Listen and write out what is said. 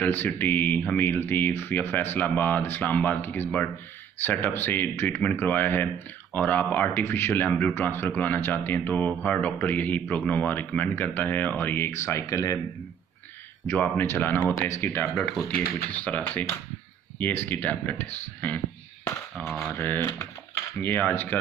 City, Hamid लतीफ़ या फैसलाबाद, इस्लामाबाद की किसी बड़े सेटअप से ट्रीटमेंट करवाया है और आप artificial embryo transfer करवाना चाहते हैं तो हर डॉक्टर यही प्रोग्नोवा रिकमेंड करता है। और ये एक साइकिल है जो आपने चलाना होता है। इसकी टैबलेट होती है कुछ इस तरह से, ये इसकी टैबलेट हैं। और ये आजकल।